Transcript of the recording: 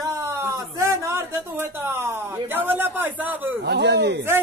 से नार दे तू होता। क्या बोला भाई साहब? हाँ जी, हाँ जी।